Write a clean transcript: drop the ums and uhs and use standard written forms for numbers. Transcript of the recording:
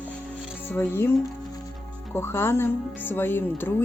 Своїм коханим, своїм друзям.